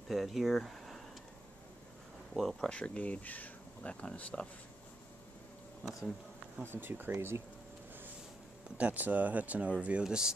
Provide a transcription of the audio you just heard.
Pad here, oil pressure gauge, all that kind of stuff. Nothing too crazy. But that's an overview. This